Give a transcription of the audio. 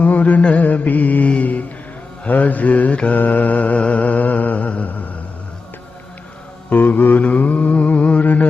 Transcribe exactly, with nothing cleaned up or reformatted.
নবী হজরত, ওগো নূর।